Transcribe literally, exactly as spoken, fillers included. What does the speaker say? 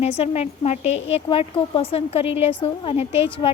Measurement માટે એક વાટકો પસંદ કરી લેશું અને તે જ.